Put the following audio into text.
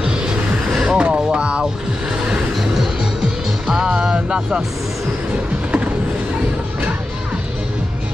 Oh wow. And that's us.